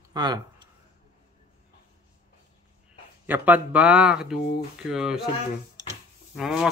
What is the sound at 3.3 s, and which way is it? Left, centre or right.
Speech, centre.